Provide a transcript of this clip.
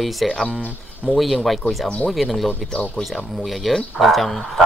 CM 1យើងវាយគុយ CM 1វានឹងលោតវីដេអូគុយ CM 1ឲ្យយើងយើងចង់។